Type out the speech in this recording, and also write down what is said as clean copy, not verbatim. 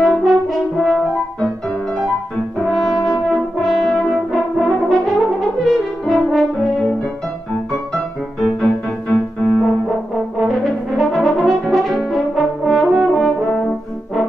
(no speech)